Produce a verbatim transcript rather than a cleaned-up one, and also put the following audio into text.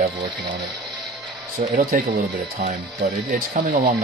Working on it. So it'll take a little bit of time, but it, it's coming along.